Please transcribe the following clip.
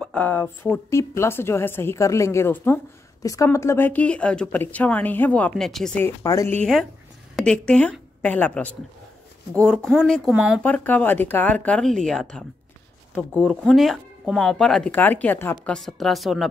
40 plus जो है सही कर लेंगे दोस्तों तो इसका मतलब है कि जो परीक्षा वाणी है वो आपने अच्छे से पढ़ ली है। देखते हैं पहला प्रश्न, गोरखों ने कुमाऊं पर कब अधिकार कर लिया था? तो गोरखों ने कुमाऊं पर अधिकार किया था आपका 1790।